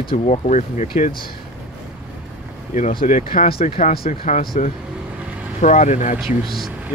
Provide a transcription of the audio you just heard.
To walk away from your kids. So they're constant, constant, constant prodding at you.